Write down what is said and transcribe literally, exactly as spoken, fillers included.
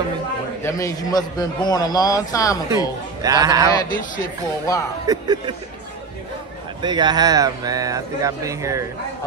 That means you must have been born a long time ago. I had this shit for a while. I think I have, man. I think I've been here.